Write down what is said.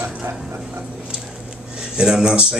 And I'm not saying